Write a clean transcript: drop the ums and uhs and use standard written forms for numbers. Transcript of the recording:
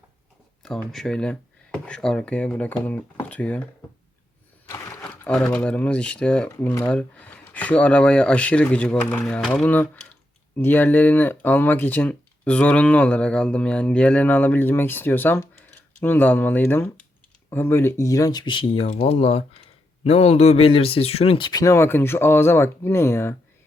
Tamam, şöyle şu arkaya bırakalım kutuyu. Arabalarımız işte bunlar. Şu arabaya aşırı gıcık oldum ya. Ha, bunu diğerlerini almak için zorunlu olarak aldım yani. Diğerlerini alabilmek istiyorsam bunu da almalıydım. Ha, böyle iğrenç bir şey ya valla. Ne olduğu belirsiz. Şunun tipine bakın, şu ağza bak. Bu ne ya?